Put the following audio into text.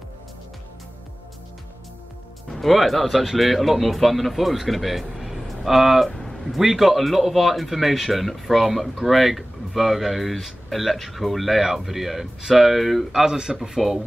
Alright, that was actually a lot more fun than I thought it was going to be. We got a lot of our information from Greg Virgoe's electrical layout video. So, as I said before,